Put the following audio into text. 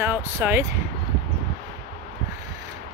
Outside.